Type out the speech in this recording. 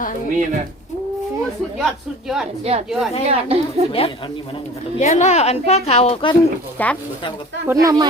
ตรงนี้นะ สุดยอด สุดยอด สุดยอด ยอด เดี๋ยว เอานี่มานั่ง เดี๋ยวรออันผ้าขาวก่อนจัดผลไม้